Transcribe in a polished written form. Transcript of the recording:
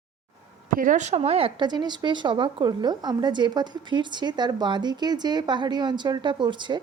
ফেরার সময় একটা জিনিস বেশ অবাক করলো, আমরা যে পথে ফিরছি তার বাঁদিকে যে পাহাড়ি অঞ্চলটা পড়ছে।